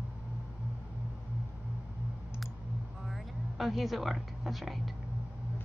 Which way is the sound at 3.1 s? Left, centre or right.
Centre.